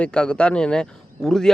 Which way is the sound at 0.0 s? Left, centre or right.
Centre.